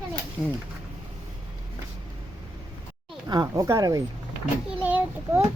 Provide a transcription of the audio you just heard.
ம். உட்கார வை. ம். கீழே.